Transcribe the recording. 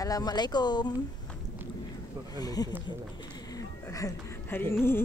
Assalamualaikum. Waalaikumsalam. Hari ni.